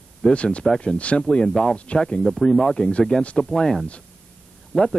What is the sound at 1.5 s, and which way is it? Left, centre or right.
Speech, centre.